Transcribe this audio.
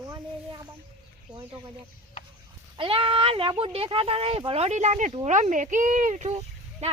ને રે આ બાજુ હોય તો કદાચ. અલ્યા, લેબુ દેખાતા નહીં, ભલોડી લાગે ઢોળા મેકી છું. ના.